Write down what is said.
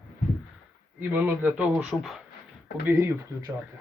Іменно для того, щоб обігрів включати.